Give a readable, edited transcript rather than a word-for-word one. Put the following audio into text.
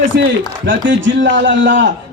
ప్రతి జిల్లాలల్లా.